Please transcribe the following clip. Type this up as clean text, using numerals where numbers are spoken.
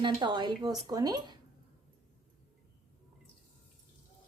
అంత ఆయిల్ పోసుకొని.